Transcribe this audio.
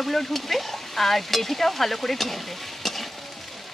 ঢুকবে আর গ্রেভিটাও ভালো করে ঢুকবে।